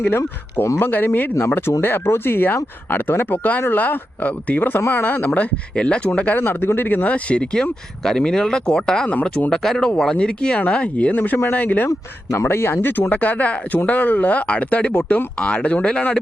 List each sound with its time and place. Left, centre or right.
0.8 s speech: left
1.4 s speech: left
5.2 s speech: left
5.7 s speech: left
6.4 s speech: left
7.1 s speech: left
12.5 s speech: left